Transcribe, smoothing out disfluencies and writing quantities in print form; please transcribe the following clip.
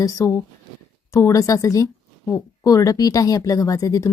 सो थोडंसं असं जे कोरडं पीठ आहे आपलं गव्हाचं ते तुम्ही.